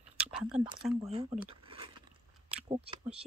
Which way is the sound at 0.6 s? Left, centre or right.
Centre.